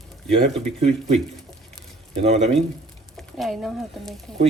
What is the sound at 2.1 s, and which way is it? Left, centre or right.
Speech, right.